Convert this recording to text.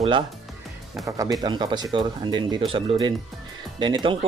Pula, nakakabit ang kapasitor, and then dito sa blue din. Then itong